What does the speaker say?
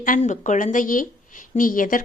அன்பு குழந்தையே, நீ எதற்கு